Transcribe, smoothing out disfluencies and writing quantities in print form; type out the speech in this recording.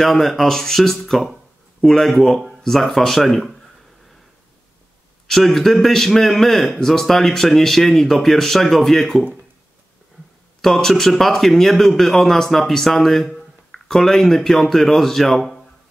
Aż wszystko uległo zakwaszeniu. Czy gdybyśmy my zostali przeniesieni do pierwszego wieku, to czy przypadkiem nie byłby o nas napisany kolejny piąty rozdział?